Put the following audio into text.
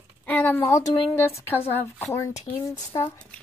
And I'm all doing this because of quarantine stuff.